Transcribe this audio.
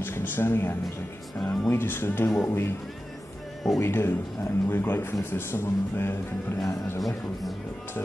Concerning our music. We just sort of do what we do, and we're grateful if there's someone there who can put it out as a record. You know, but